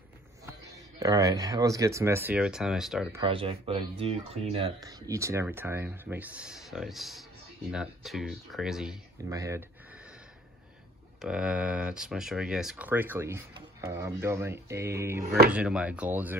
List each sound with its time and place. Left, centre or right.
0.5 s speech: centre
3.2 s speech: right; by 9.0 s centre
9.3 s a sound: centre
11.1 s speech: centre